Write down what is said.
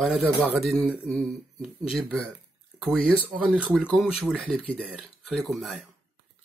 أنا دابا غادي نجيب كويس وغادي نخوي لكم وتشوفوا الحليب كي داير، خليكم معايا.